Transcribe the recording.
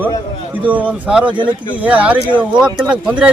ಇದು ಒಂದು ಸಾರ್ವಜನಿಕರಿಗೆ ಯಾರಿಗೆ ಹೋಗಕ್ಕಿಲ್ದಂಗೆ ತೊಂದರೆ.